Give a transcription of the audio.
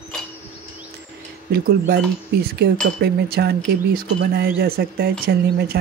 बिल्कुल बारीक पीस के और कपड़े में छान के भी इसको बनाया जा सकता है, छलनी में छान।